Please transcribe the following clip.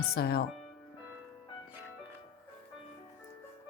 어요.